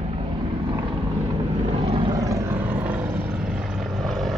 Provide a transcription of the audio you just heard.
(no speech)